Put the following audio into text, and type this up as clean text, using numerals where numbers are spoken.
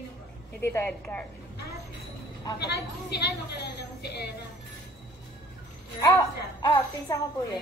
Ni Tito Edgar. Ah, si ano, kilala ko si Era. Pinsan ko po yun.